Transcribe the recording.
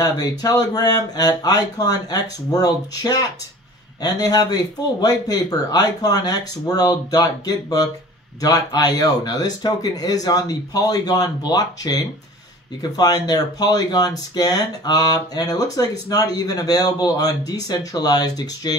Have a Telegram at IconX World Chat, and they have a full white paper, iconxworld.gitbook.io. Now, this token is on the Polygon blockchain. You can find their Polygon scan, and it looks like it's not even available on decentralized exchange.